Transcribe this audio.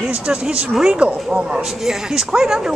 He's regal almost. Yeah. He's quite under.